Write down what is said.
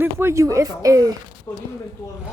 นึกว่า USA ตัวนี้มันเป็นตัว